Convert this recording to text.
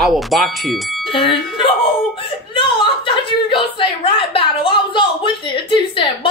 I will box you. No, I thought you were going to say rap battle. I was all with it until you said